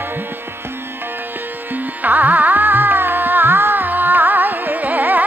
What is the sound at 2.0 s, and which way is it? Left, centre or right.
Carnatic music, right.